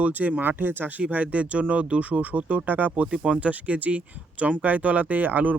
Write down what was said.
চলছে মাঠে চাষি ভাইদের জন্য 270 টাকা প্রতি 50 কেজি। চমকাইতলাতে আলুর।